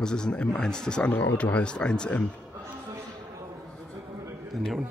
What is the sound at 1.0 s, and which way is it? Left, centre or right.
Speech, left.